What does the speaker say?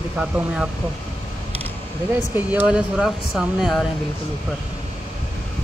दिखाता हूँ मैं आपको। देखा इसके ये वाले सुराख सामने आ रहे हैं बिल्कुल ऊपर।